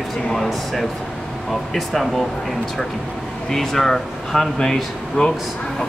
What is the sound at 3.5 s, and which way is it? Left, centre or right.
Speech, centre.